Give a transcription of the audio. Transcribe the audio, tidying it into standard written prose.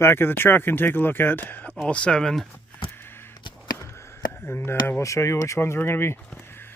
Back of the truck and take a look at all seven, and we'll show you which ones we're going to be